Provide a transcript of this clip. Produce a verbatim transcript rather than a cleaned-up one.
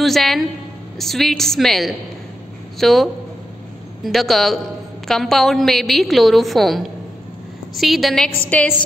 An sweet smell. So the compound may be chloroform. See the next test.